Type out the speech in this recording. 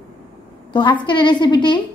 তো আজকের এই রেসিপিটি